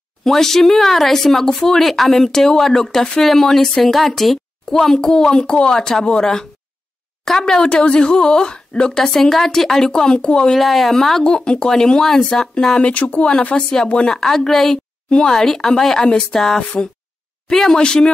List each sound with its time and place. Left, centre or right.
0.2 s speech: centre
10.5 s speech: centre
11.2 s speech: left
12.8 s speech: left
13.3 s speech: left
14.0 s a woman's voice: centre
16.0 s speech: left
16.3 s speech: centre